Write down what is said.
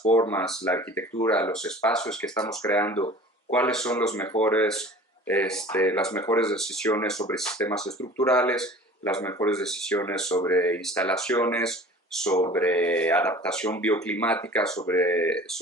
Formas, la arquitectura, los espacios que estamos creando, cuáles son las mejores decisiones sobre sistemas estructurales, las mejores decisiones sobre instalaciones, sobre adaptación bioclimática, sobre